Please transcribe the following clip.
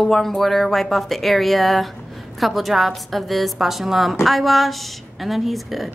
Warm water, wipe off the area, couple drops of this Bausch & Lomb eye wash, and then he's good.